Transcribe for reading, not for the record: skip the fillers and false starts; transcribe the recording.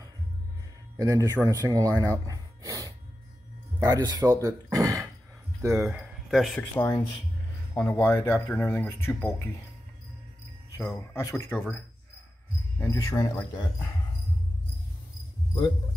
And then just run a single line out. I just felt that the -6 lines on the Y adapter and everything was too bulky. So I switched over and just ran it like that. But